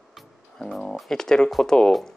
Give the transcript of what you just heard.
生きてることを。